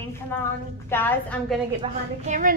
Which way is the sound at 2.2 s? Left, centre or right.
Right.